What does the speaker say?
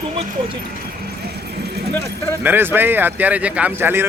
Too much positive. અને અત્યારે નરેશભાઈ, અત્યારે જે કામ ચાલી રહ્યું.